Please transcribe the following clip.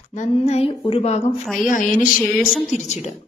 നന്നായി ഒരു ഭാഗം ഫ്രൈ ആയതിന് ശേഷം തിരിച്ചിടുക.